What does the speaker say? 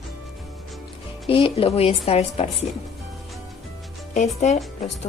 Y lo voy a estar esparciendo. Este lo estoy